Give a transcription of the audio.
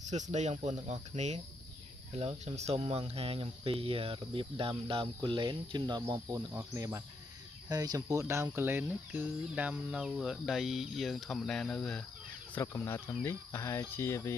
សួស្តីបងប្អូនទាំងអស់គ្នាឥឡូវខ្ញុំសូមបង្ហាញអំពីរបៀបដាំដើមគូលែនជូនដល់បងប្អូនទាំងអស់គ្នាបាទហើយចំពោះដើមគូលែននេះគឺដាំនៅដីយើងធម្មតានៅស្រុកកំណើតខ្ញុំនេះប្រហែលជាវា។